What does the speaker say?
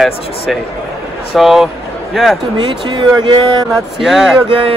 Has to say. So, yeah. To meet you again, I see you again.